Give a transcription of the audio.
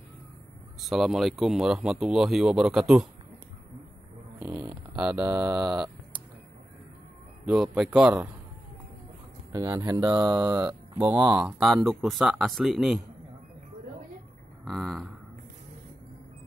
Assalamualaikum warahmatullahi wabarakatuh. Ada Dulpekor dengan handle bongol, tanduk rusak asli nih. Nah.